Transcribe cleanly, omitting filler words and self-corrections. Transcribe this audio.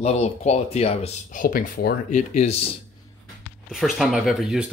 Level of quality I was hoping for. It is the first time I've ever used